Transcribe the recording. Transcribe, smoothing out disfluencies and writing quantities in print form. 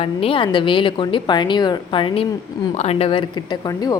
பண்ணி அந்த வேலை கொண்டு பழனி ஆண்டவர்கிட்ட கொண்டு.